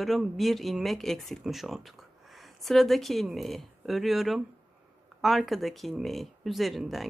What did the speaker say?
Bir ilmek eksiltmiş olduk. Sıradaki ilmeği örüyorum. Arkadaki ilmeği üzerinden.